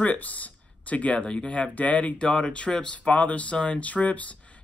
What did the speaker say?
Trips together. You can have daddy-daughter trips, father-son trips.